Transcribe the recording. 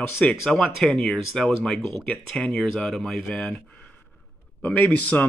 6. I want 10 years. That was my goal. Get 10 years out of my van. But maybe some.